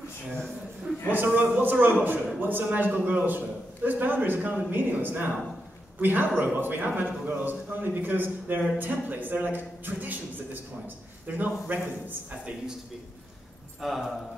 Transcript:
Yeah. What's a robot show? What's a magical girl show? Those boundaries are kind of meaningless now. We have robots, we have magical girls, only because they're templates, they're like traditions at this point. They're not requisites as they used to be.